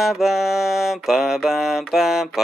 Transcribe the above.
Pam, pam, pam, pam.